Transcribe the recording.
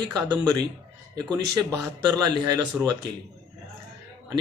ही कादंबरी 1972ला लिहायला सुरुवात केली. आणि